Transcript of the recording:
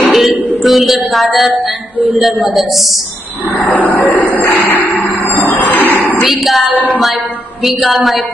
Two elder father and two elder mothers. We call my.